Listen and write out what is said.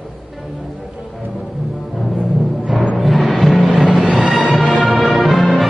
(no speech)